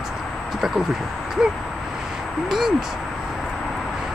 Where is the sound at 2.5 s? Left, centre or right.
Centre.